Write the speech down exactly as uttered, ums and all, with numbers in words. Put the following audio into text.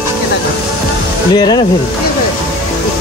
लिएर न फेरि।